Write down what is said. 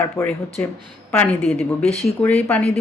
তারপরে হচ্ছে পানি দিয়ে দিব, বেশি করেই পানি দিব।